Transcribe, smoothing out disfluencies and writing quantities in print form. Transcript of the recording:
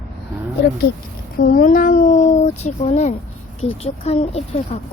이렇게 고무나무 치고는 길쭉한 잎을 갖고.